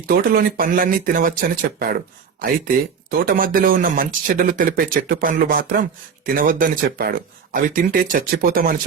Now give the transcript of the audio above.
తోటలోని పండ్లన్నీ తినవచ్చని చెప్పాడు. అయితే తోట మధ్యలో ఉన్న మంచి చెడ్డలు తెలిపే చెట్టు పండ్లు మాత్రం తినవద్దని చెప్పాడు. అవి తింటే చచ్చిపోతామని.